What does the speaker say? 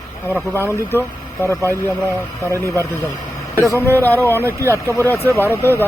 আমরা খুব আনন্দিত, তারা পাইলে আমরা তারা নিয়ে বাড়িতে যাব। এরকমের আরো অনেকেই আটকা পড়ে আছে ভারতে।